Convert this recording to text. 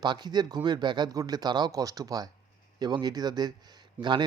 পাখিদের ঘুমের ব্যাঘাত ঘটলে তারাও কষ্ট পায় এবং এটি তাদের গানের।